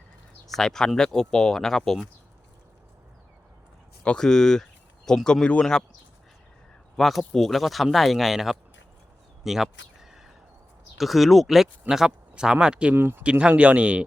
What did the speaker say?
สายพันธุ์แบล็กโอปอนะครับผม ก็คือผมก็ไม่รู้นะครับ ว่าเขาปลูกแล้วก็ทำได้ยังไงนะครับ นี่ครับ ก็คือลูกเล็กนะครับ สามารถกินครั้งเดียวนี่